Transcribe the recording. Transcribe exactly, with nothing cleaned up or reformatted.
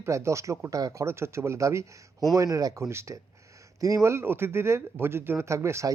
প্রায় দশ লক্ষ টাকা খরচ হচ্ছে বলে দাবি হুমায়ুনের এক ঘনিষ্ঠের। তিনি বলেন, অতিথিদের ভোজের জন্য থাকবে।